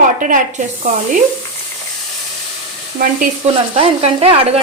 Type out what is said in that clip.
Water add చేసుకోవాలి, 1 tea spoon అంతా, ఎందుకంటే.